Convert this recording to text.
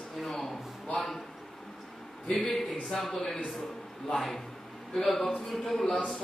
One vivid example in his life. Because Bhaktivinoda Thakur last